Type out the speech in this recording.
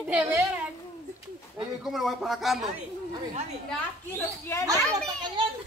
De veras. ¿Y cómo le voy a pasar a Carlos? Mira, aquí lo tiene.